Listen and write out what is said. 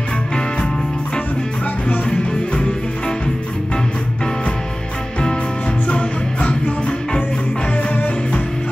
Turn your back on me, baby. You turn your back on me, baby.